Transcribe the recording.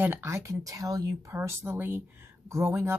And I can tell you personally, growing up